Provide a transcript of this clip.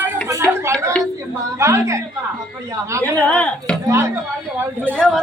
வாழ்க. அப்படியா? ஏங்க, வாழ்க வாழ்க வாழ்க. உங்களை ஏன் வர